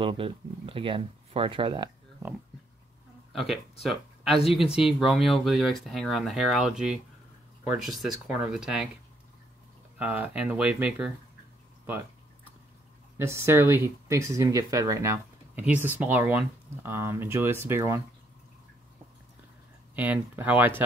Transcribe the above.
Little bit again before I try that. Okay, so as you can see, Romeo really likes to hang around the hair algae or just this corner of the tank and the Wavemaker, but necessarily he thinks he's going to get fed right now. And he's the smaller one, and Juliet's the bigger one. And how I tell